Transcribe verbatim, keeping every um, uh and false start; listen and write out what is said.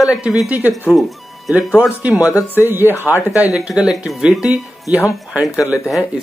Activity के through, electrodes की मदद से ये हार्ट का इलेक्ट्रिकल एक्टिविटी ये हम फाइंड कर लेते हैं।